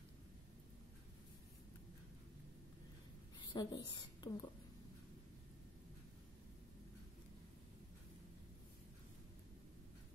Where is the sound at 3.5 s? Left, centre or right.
Centre.